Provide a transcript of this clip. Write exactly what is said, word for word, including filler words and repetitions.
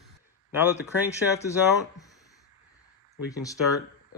Now that the crankshaft is out, we can start.